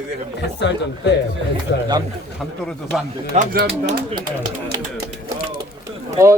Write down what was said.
뱃살 좀 빼, 뱃살. 당 떨어져서 안 돼. 감사합니다.